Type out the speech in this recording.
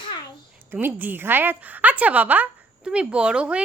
তুমি দীঘায়। আচ্ছা বাবা, তুমি বড় হয়ে।